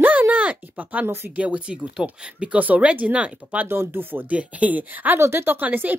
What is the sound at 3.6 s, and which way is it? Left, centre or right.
Speech, right.